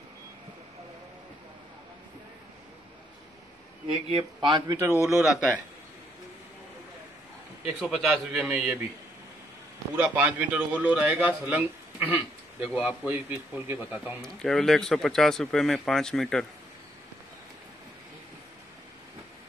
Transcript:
एक ये 5 metre overload आता है 150 रुपये में। ये भी पूरा 5 मीटर ओवरलोड आएगा सलंग। देखो आपको एक पीस खोल के बताता हूँ मैं। केवल 150 रुपये में 5 मीटर।